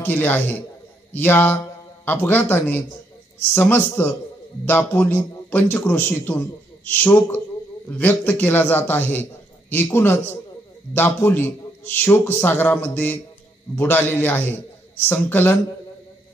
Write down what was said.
केले आहे. या अपघाताने समस्त दापोली पंचक्रोशीतून शोक व्यक्त केला जात आहे. एकूणच दापोली शोकसागरामध्ये बुडालेले आहे. संकलन.